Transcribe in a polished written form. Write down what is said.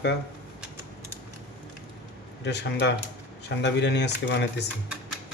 এটা সান্ডা সান্ডা বিরিয়ানি আজকে বানাইতেছি।